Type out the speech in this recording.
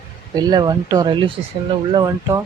வெளில வந்துட்டோம், ரயில்வே ஸ்டேஷனில் உள்ளே வந்துட்டோம்.